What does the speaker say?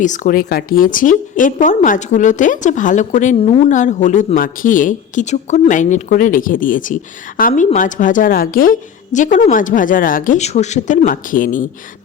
Piece করে কাটিয়েছি। এরপর মাছগুলোতে যে ভালো করে নুন আর হলুদ মাখিয়ে কিছুক্ষণ ম্যারিনেট করে রেখে দিয়েছি। আমি মাছ ভাজার আগে, যে কোনো মাছ ভাজার আগে সর্ষের তেল মাখিয়ে নিই।